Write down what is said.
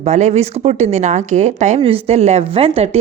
భలే విసుగు పుట్టింది నాకే. టైం చూస్తే 11:30.